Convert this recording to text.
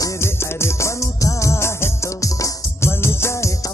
अरे अरे बनता है तो बन जाए।